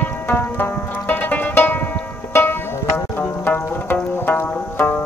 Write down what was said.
(no speech)